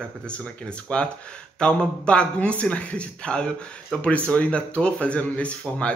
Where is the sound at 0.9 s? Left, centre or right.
Left.